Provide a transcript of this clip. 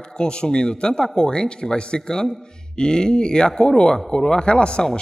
consumindo tanto a corrente, que vai secando, e a coroa a relação.